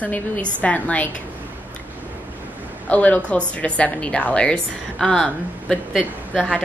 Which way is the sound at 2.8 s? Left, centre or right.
Centre.